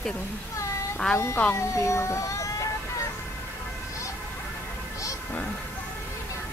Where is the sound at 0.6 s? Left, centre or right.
Left.